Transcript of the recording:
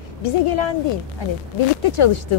Bize gelen değil, hani birlikte çalıştığımız.